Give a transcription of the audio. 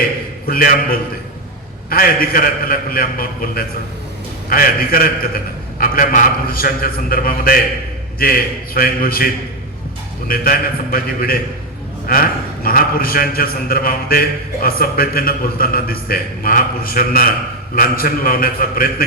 खुल्लेआम बोलते. काय अधिकार आहे त्याला खुल्लेआम बोलण्याचा? काय अधिकार आहेत का त्यांना? आपल्या महापुरुषांच्या संदर्भामध्ये जे स्वयंघोषित तो नेता आहे ना संभाजी भिडे, हा महापुरुषांच्या संदर्भामध्ये असभ्यतेनं बोलताना दिसते. महापुरुषांना लांछन लावण्याचा प्रयत्न.